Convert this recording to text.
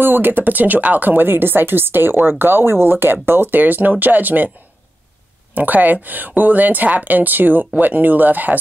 We will get the potential outcome, whether you decide to stay or go. We will look at both. There is no judgment. Okay. We will then tap into what new love has